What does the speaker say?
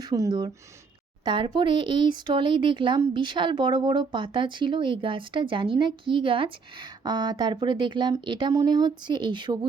সুন্দর। তারপরে এই স্টলেই দেখলাম বিশাল বড় বড় পাতা ছিল এই গাছটা, জানি না কি গাছ। তারপরে দেখলাম এটা মনে হচ্ছে এই সবুজ।